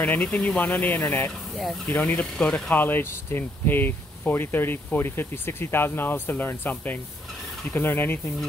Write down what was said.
Learn anything you want on the internet. Yes. You don't need to go to college to pay 40, 30, 40, 50, $60,000 to learn something. You can learn anything you